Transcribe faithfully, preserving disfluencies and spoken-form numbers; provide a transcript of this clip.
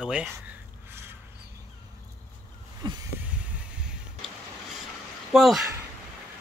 The way. Well,